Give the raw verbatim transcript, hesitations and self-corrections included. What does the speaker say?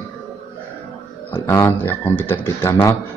الآن يقوم بتثبيت، تمام.